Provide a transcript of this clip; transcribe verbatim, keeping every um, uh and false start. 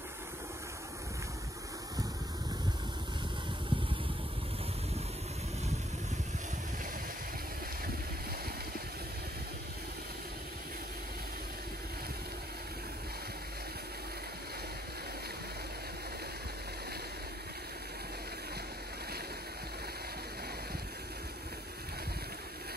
(no speech)